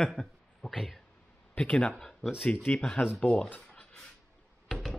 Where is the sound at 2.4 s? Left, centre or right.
Left.